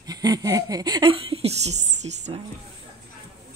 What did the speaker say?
She's smiling.